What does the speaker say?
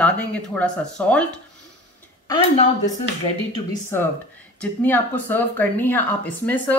देंगे थोड़ा सा salt and now this is ready to be served. जितनी आपको सर्व करनी है आप इसमें सर्व।